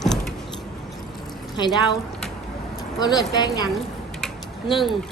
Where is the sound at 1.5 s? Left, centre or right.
Centre.